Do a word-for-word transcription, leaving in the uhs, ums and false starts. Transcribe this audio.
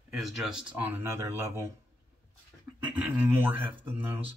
is just on another level. More heft than those.